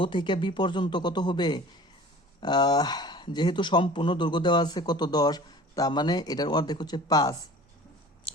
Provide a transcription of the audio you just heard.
ও থেকে বি পর্যন্ত কত হবে? যেহেতু সম্পূর্ণ দৈর্ঘ্য দেওয়া আছে কত 10, তার মানে এটার অর্ধেক হচ্ছে 5।